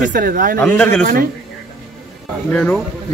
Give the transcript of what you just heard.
అందరికి తెలుస్తుంది. నేను.